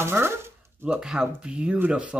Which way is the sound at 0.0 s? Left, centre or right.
Right.